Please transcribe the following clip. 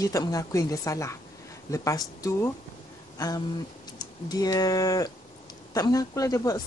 Dia tak mengaku yang dia salah. Lepas tu dia tak mengaku lah dia buat.